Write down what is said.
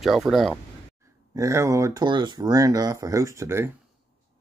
Ciao for now. Yeah, well, I tore this veranda off a house today.